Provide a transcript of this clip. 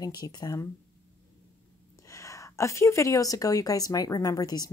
And keep them. A few videos ago, you guys might remember these